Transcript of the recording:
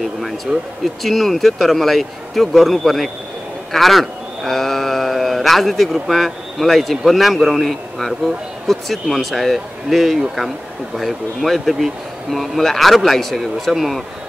मान्छे हो, यो चिन्नुहुन्थ्यो। तर मलाई त्यो गर्नुपर्ने कारण राजनीतिक रूपमा मलाई चाहिँ बदनाम गराउने उहाँहरूको कुत्सित मनसायले यो काम भएको। म यद्यपि मलाई आरोप लागिसकेको छ, म।